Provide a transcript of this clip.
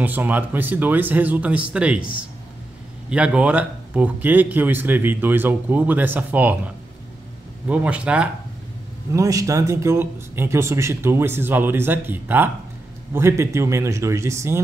Somado com esse 2 resulta nesse 3. E agora, por que que eu escrevi 2 ao cubo dessa forma? Vou mostrar no instante em que eu substituo esses valores aqui, tá? Vou repetir o menos 2 de cima.